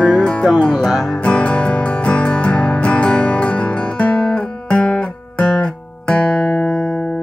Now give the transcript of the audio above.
Truth don't lie.